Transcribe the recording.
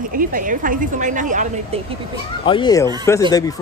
He said every time he see somebody now, he automatically think PPP. Oh yeah, especially if they be.